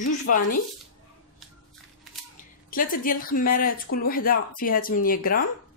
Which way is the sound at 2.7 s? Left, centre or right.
Left.